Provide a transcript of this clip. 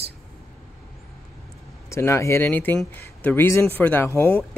To not hit anything. The reason for that hole